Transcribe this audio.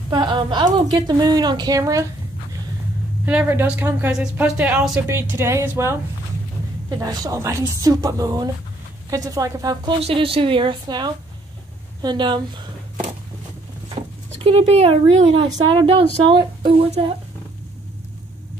But I will get the moon on camera whenever it does come, because it's supposed to also be today as well. The nice almighty super moon. Because it's like of how close it is to the earth now. And it's gonna be a really nice sight. I done saw it. Oh, what's that?